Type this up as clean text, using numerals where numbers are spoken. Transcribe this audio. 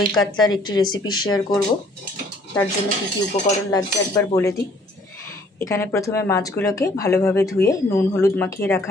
দই কাতলার একটি recipe share করব। তার জন্য কী কী উপকরণ লাগছে একবার বলে দিই। এখানে প্রথমে মাছগুলোকে ভালোভাবে ধুয়ে নুন হলুদ মাখিয়ে রাখা।